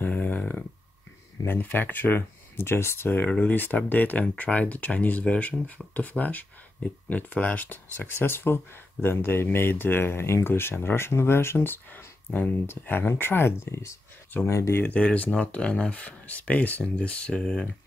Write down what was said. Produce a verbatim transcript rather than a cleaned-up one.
Uh, manufacturer just uh, released update and tried the Chinese version to flash. It, it flashed successful. Then they made uh, English and Russian versions and haven't tried these. So maybe there is not enough space in this uh,